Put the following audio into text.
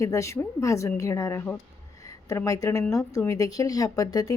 ही दशमी भाजून घेणार आहोत. तर मैत्रिणींनो, तुम्ही देखील ह्या पद्धतीने.